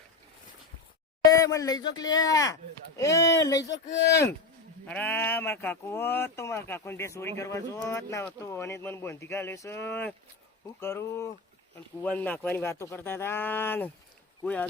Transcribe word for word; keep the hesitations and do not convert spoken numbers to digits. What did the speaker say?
એ મને લઈ જો કે લે, એ લઈ જો કે. અરે મારા કાકુ હોત તો મારા કાકુને બે ચોરી કરવા જોત ના હોત તો અને જ મને બંધી કાઢ્યો છે. શું કરું? અને કુવાન નાખવાની વાતો કરતા હતા ને કોઈ.